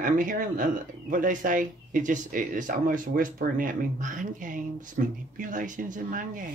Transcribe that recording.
I'm hearing what they say. It's almost whispering at me, mind games, manipulations and mind games.